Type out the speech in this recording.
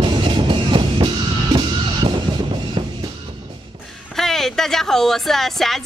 嘿，大家好，我是霞。